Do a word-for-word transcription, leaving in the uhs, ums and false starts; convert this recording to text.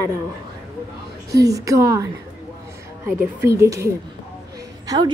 He's gone. I defeated him. How